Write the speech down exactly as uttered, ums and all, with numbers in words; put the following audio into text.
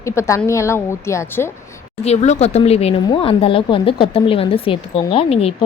இப்போ தண்ணியெல்லாம் ஊற்றியாச்சு. எவ்வளோ கொத்தமல்லி வேணுமோ அந்த அளவுக்கு வந்து கொத்தமல்லி வந்து சேர்த்துக்கோங்க. நீங்கள் இப்போ.